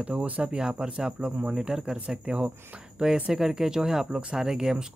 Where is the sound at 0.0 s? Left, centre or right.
Right.